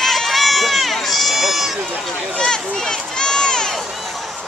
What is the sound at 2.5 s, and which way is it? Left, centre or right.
Crowd, centre.